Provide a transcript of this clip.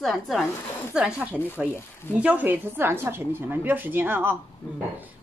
自然下沉就可以。你浇水它自然下沉就行了，你不要使劲按啊。嗯。